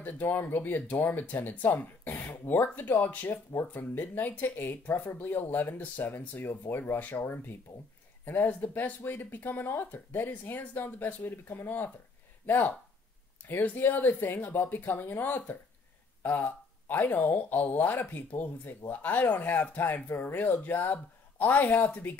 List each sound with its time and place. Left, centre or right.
0.0 s speech: left
13.4 s a sound: left
13.8 s speech: left